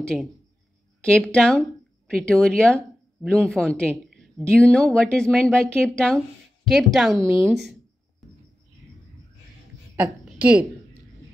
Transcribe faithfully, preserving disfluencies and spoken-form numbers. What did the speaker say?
Cape Town, Pretoria, Bloemfontein. Do you know what is meant by Cape Town? Cape Town means a cape.